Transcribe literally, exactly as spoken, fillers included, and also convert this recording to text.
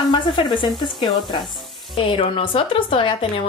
Más efervescentes que otras. Pero nosotros todavía tenemos.